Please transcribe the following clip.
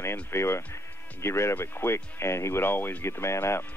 Infielder and get rid of it quick, and he would always get the man out.